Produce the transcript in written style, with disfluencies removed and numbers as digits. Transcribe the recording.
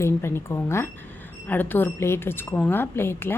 Clean பண்ணிக்கோங்க. அடுத்து ஒரு பிளேட் வச்சுக்கோங்க. பிளேட்டில்